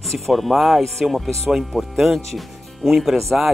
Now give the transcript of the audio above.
Se formar e ser uma pessoa importante, um empresário.